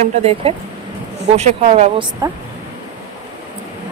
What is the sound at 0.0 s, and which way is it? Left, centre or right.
Speech, right.